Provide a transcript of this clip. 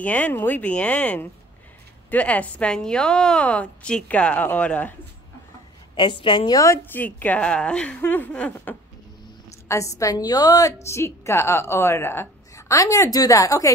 Bien, muy bien. Tu español, chica, ahora. Español, chica. Español, chica, ahora. I'm going to do that. Okay.